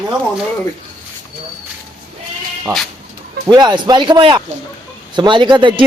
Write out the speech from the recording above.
ആ പോയാ ഇസ്മാലിക്ക, പോയാ ഇസ്മാലിക്ക തെറ്റി.